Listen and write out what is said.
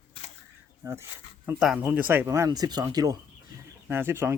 น้ำตาลผมจะใส่ประมาณ 12 กิโล นะ12